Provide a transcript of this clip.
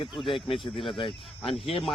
उद्या एक मेसेज दिला जाईल आणि हे.